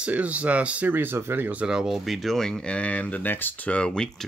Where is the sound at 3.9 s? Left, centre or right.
Centre.